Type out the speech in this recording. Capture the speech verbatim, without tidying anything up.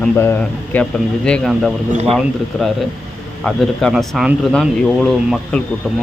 நம்ம கேப்டன் விஜயகாந்த் அவர்கள் வாழ்ந்திருக்கிறாரு. அதற்கான சான்று தான் எவ்வளோ மக்கள் கூட்டமும்.